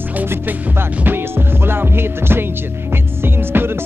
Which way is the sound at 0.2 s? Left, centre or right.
Right.